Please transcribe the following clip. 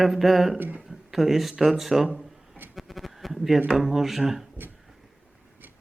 Prawda, to jest to, co wiadomo, że